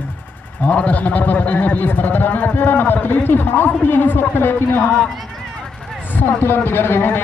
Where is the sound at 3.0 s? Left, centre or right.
Left.